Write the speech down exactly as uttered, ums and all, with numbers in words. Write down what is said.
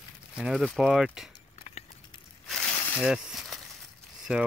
Another part. Yes. So.